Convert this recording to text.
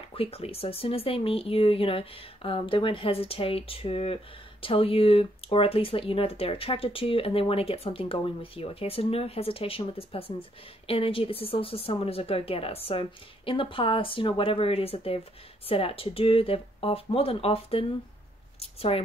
quickly. So as soon as they meet you, they won't hesitate to tell you, or at least let you know that they're attracted to you and they want to get something going with you, okay? So no hesitation with this person's energy. This is also someone who's a go-getter. So in the past, whatever it is that they've set out to do, they've more than often, sorry,